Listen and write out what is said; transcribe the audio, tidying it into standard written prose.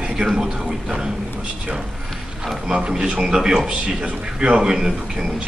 해결을 못하고 있다는 것이죠. 그만큼 이제 정답이 없이 계속 표류하고 있는 북핵 문제.